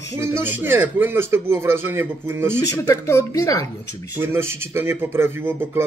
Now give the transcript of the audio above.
Płynność nie, płynność to było wrażenie, bo płynność... Myśmy tak to odbierali oczywiście. Płynności ci to nie poprawiło, bo